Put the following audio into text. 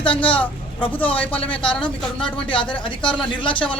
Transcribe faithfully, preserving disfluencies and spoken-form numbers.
ఖచ్చితంగా ప్రభుత్వ వైఫల్యమే కారణం. ఇక్కడ ఉన్నటువంటి అధ- అధికారుల నిర్లక్ష్యం వల్ల.